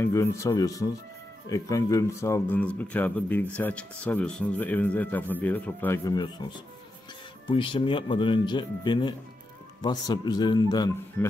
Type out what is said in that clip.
Görüntüsü alıyorsunuz. Ekran görüntüsü aldığınız bu kağıdı bilgisayar çıktısı alıyorsunuz ve evinizin etrafında bir yere toprağa gömüyorsunuz. Bu işlemi yapmadan önce beni WhatsApp üzerinden